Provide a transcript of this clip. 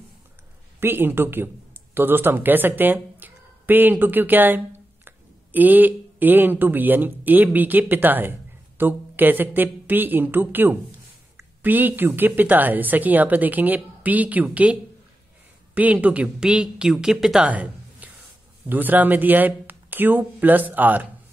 P into Q। तो दोस्तों हम कह सकते हैं P into Q क्या है, A into B यानी ए बी के पिता है, तो कह सकते हैं P into Q P Q के पिता है। जैसा कि यहाँ पे देखेंगे P Q के P into Q P Q के पिता है। दूसरा हमें दिया है Q plus R।